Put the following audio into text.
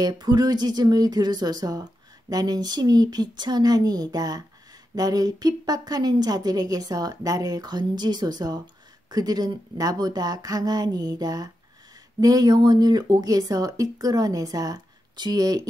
부르짖음을 들으소서. 나는 심히 비천하니이다. 나를 핍박하는 자들에게서 나를 건지소서. 그들은 나보다 강하니이다. 내 영혼을 옥에서 이끌어내사 주의